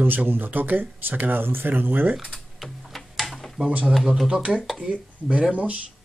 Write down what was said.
Un segundo toque, se ha quedado en 0,9. Vamos a darle otro toque y veremos.